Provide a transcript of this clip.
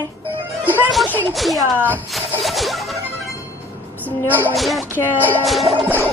Hiper boşa gitti ya. Bizim Leon oynarken.